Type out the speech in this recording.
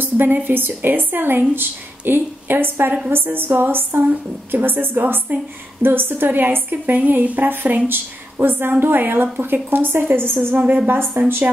Custo-benefício excelente e eu espero que vocês gostem dos tutoriais que vêm aí pra frente usando ela, porque com certeza vocês vão ver bastante ela.